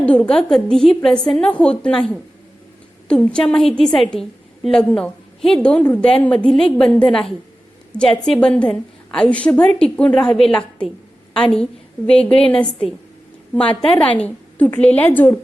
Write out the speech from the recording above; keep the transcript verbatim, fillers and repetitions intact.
दुर्गा कधीही प्रसन्न होत नाही. तुमच्या माहितीसाठी, लग्न हे दोन हृदयांमधील एक बंधन आहे, ज्याचे बंधन आयुष्यभर टिकून राहावे लागते आणि वेगळे नसते. माता राणी तुटलेल्या जोड.